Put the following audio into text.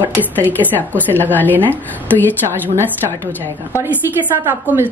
और इस तरीके से आपको इसे लगा लेना है तो ये चार्ज होना स्टार्ट हो जाएगा। और इसी के साथ आपको मिलता